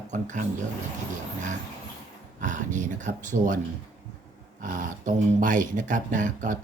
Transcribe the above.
ค่อนข้างเยอะเลยทีเดียวนะ นี่นะครับส่วน ตรงใบนะครับนะก็